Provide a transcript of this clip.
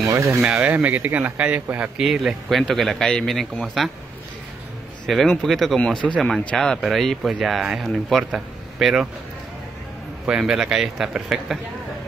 Como a veces me critican las calles, pues aquí les cuento que la calle, miren cómo está. Se ven un poquito como sucia, manchada, pero ahí pues ya eso no importa. Pero pueden ver, la calle está perfecta.